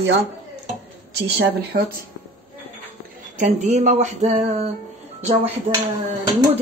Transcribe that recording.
هي تيشا بالحوت. كان ديما واحد جا واحد.